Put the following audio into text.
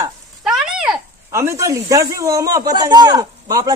તાણે. અમે તો લીધા છે ઓમાં પતંગ બાપડા.